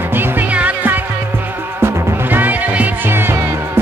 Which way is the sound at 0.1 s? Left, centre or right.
Right.